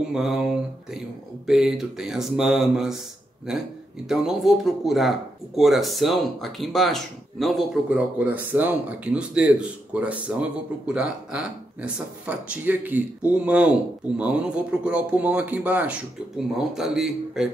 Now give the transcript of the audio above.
Pulmão, tem o peito, tem as mamas, né? Então não vou procurar o coração aqui embaixo, não vou procurar o coração aqui nos dedos. Coração eu vou procurar nessa fatia aqui. Pulmão, pulmão eu não vou procurar o pulmão aqui embaixo, porque o pulmão está ali, perto.